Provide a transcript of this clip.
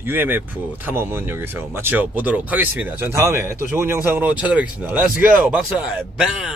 UMF 탐험은 여기서 마쳐보도록 하겠습니다. 전 다음에 또 좋은 영상으로 찾아뵙겠습니다. Let's go! 박살! 빵!